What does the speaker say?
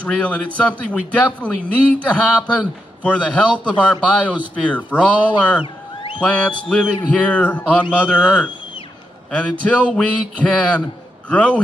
Real, and it's something we definitely need to happen for the health of our biosphere, for all our plants living here on Mother Earth. And until we can grow